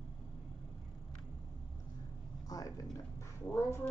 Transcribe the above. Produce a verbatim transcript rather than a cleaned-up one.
Ivan Provorov.